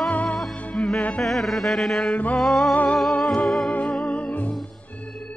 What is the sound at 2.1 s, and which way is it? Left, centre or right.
Music, left.